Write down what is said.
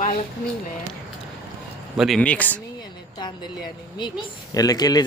પાલકની ને બધી મિક્સ. અને તાંદલિયાની મિક્સ. એટલે કેટલી?